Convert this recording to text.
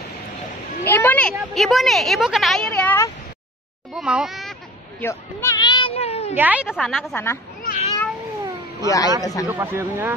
Ibu nih, ibu kena air ya. Ibu mau? Yuk. Ya, ayo ke sana, ke sana. Ya, ayo ke sana. Itu pasirnya.